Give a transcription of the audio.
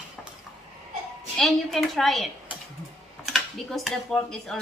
And you can try it because the pork is